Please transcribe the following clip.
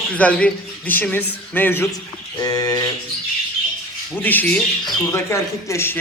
Güzel bir dişimiz mevcut. Bu dişiyi şuradaki erkekle.